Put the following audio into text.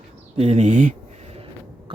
Ini.